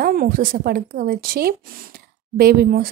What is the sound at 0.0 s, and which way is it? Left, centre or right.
Speech, right.